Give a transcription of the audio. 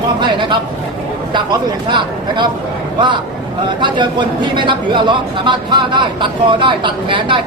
มอบให้นะครับ จากหอสื่อแห่งชาตินะครับ ว่า ถ้าเจอคนที่ไม่นับถืออัลเลาะห์สามารถฆ่าได้ตัดคอได้ตัดแขนได้